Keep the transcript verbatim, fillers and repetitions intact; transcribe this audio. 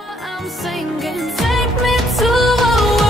I'm singing, take me to a